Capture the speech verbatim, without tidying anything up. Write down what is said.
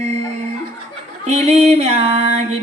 Ili mya.